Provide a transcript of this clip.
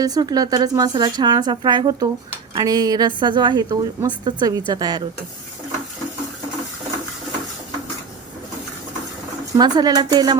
सुटलं तरच मसाला छान असा फ्राय होतो आणि रस्सा जो आहे तो मस्त चवीचा तयार होतो. मसाल्याला तेलामध्ये.